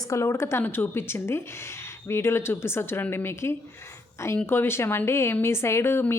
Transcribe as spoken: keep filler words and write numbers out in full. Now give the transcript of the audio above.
చేసుకోవాలో కూడా తను చూపించింది. వీడియోలో చూపిస్తా చూడండి మీకు. ఇంకో విషయం అండి, మీ సైడు మీ.